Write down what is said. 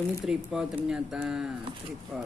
Ini tripod ternyata, tripod.